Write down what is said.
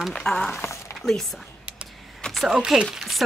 Lisa. So, okay, so